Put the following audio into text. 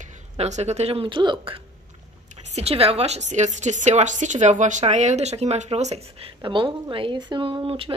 A não ser que eu esteja muito louca. Se tiver, eu vou achar. Se tiver, eu vou achar e aí eu deixo aqui embaixo pra vocês, tá bom? Aí se não tiver,